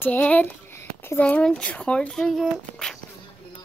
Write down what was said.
Dead because I haven't charged it yet.